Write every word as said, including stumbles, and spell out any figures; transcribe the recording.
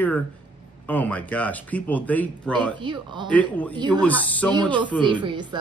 Here, oh my gosh, people, they brought, If you only, it, it was so much food.